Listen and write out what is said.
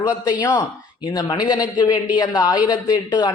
சர்வத்தையும் இந்த மனிதனுக்கு வேண்டிய அந்த 1008.